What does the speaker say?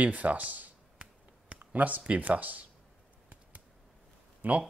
Pinzas. Unas pinzas, ¿no?